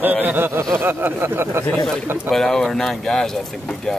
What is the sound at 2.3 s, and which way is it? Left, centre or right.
Speech, centre.